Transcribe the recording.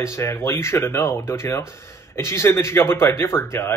Saying, well, you should have known, don't you know? And she's saying that she got booked by a different guy.